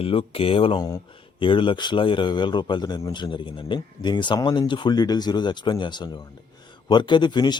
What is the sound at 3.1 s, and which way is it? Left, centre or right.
A man's voice, left.